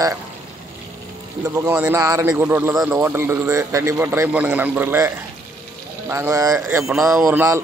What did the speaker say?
இந்த பக்கம் பார்த்திங்கன்னா ஆரணி கூட்டு ரோட்டில் தான் இந்த ஹோட்டல் இருக்குது. கண்டிப்பாக ட்ரை பண்ணுங்கள் நண்பர்களே. நாங்கள் எப்போனா ஒரு நாள்.